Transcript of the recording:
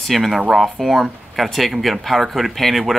See them in their raw form. Got to take them, get them powder coated, painted, whatever.